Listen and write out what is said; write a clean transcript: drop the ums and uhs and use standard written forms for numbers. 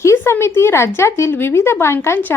ही समिती राज्यातील विविध बँकांच्या.